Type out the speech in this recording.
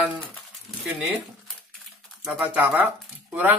Ini tata cara kurang.